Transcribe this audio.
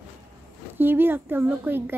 ये भी रखते हैं हम लोग को एक।